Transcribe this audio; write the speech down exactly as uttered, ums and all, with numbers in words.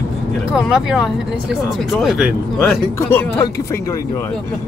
You know. Go on, rub your eye and let's listen I'm to it. Driving, right? Go on, poke your finger in your eye.